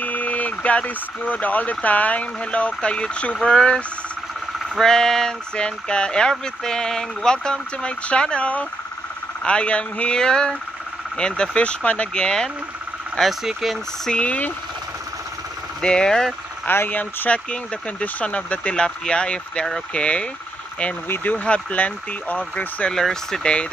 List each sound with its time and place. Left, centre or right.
0.0 s speech: left
12.1 s speech: centre
13.2 s speech: centre
14.2 s speech: left
15.8 s speech: centre
16.7 s speech: left
18.0 s speech: left
21.1 s speech: left
21.5 s speech: left
22.8 s speech: centre
23.4 s speech: left